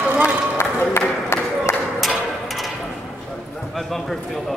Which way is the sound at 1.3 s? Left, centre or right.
Left.